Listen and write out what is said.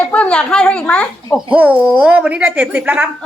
ปื้มอยากให้เขาอีกไหมโอ้โห วันนี้ได้70แล้วครับ